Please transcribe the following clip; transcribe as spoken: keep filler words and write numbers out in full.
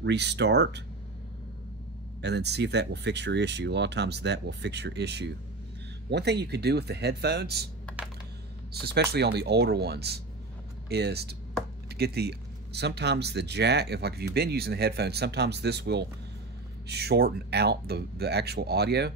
Restart, and then see if that will fix your issue. A lot of times that will fix your issue. One thing you could do with the headphones, so especially on the older ones, is to get the, sometimes the jack, if like if you've been using the headphones, sometimes this will shorten out the, the actual audio.